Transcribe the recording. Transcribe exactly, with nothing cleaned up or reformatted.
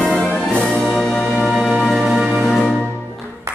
(no speech)